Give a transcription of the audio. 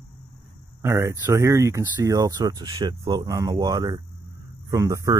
Alright, so here you can see all sorts of shit floating on the water from the first.